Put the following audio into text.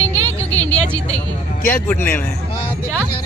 क्योंकि इंडिया जीतेगी। क्या गुड नेम है? क्या?